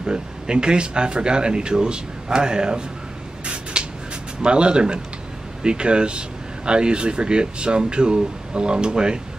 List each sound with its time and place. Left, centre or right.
0.0 s speech: right
3.8 s a sound: right
4.4 s speech: right